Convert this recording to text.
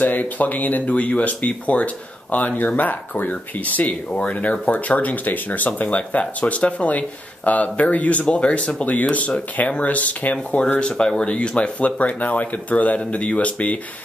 Say plugging it into a USB port on your Mac or your PC or in an airport charging station or something like that. So it's definitely very usable, very simple to use. Cameras, camcorders, if I were to use my Flip right now, I could throw that into the USB.